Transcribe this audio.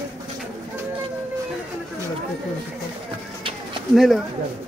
नहीं लगा।